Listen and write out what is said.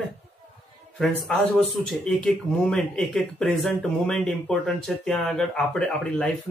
Friends, આ જ વસ્તુ છે. એક એક મુમેન્ટ, એક એક present moment important છે. ત્યાં આગળ આપણે આપણી લાઈફ.